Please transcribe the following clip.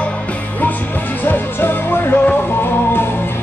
鼓起勇气才是真温柔。